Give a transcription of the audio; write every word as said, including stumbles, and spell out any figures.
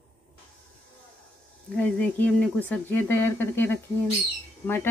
Guys देखिए, हमने कुछ सब्जियां तैयार करके रखी हैं। मटर।